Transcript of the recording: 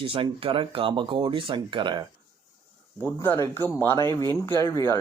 சங்கர காமகோடி சங்கர. புத்தருக்கு மனைவியின் கேள்விகள்.